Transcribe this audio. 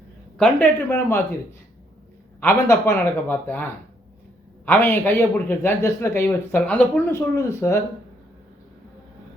Conductor மேலே மாற்றிருச்சு. அவன் தப்பாக நடக்க பார்த்தான், அவன் என் கையை பிடிச்சிருந்தான், ஜஸ்ட்டில் கை வச்சு அந்த பொண்ணு சொல்லுது சார்.